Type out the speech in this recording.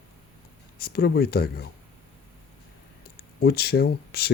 Spróbuj tego. Ucz się.